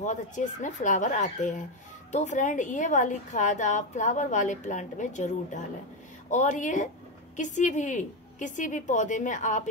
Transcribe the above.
बहुत अच्छे इसमें फ्लावर आते हैं। तो फ्रेंड ये वाली खाद आप फ्लावर वाले प्लांट में जरूर डालें और ये किसी भी पौधे में आप।